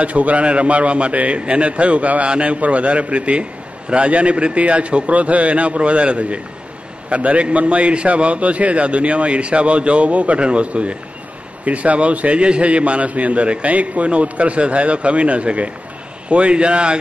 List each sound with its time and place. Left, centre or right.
0.0 s a man's voice: right